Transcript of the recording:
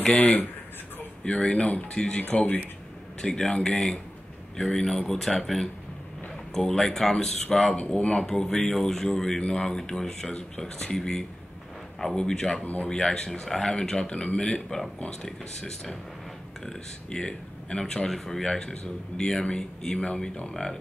Gang. You already know. TDG Kobe. Take down gang. You already know. Go tap in. Go like, comment, subscribe. All my bro videos. You already know how we doing this Drugs and Plugs TV. I will be dropping more reactions. I haven't dropped in a minute, but I'm going to stay consistent. Cause, yeah. And I'm charging for reactions. So DM me, email me, don't matter.